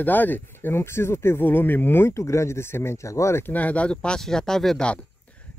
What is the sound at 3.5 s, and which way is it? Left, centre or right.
Speech, left.